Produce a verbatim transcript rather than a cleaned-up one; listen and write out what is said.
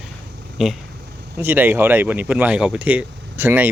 นี่ มันสิได้เขาได้บ่นี่เพิ่นว่าให้เขาไปเทข้างใน